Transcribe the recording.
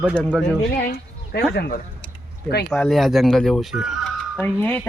જંગલ જેવું. કયું જંગલ? પાલિયા જંગલ જેવું છે. અહીંયા.